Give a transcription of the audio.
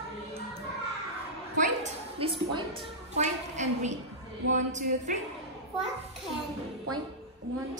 Point, please point. Point and read. 1, 2, 3. What can? Point. 1,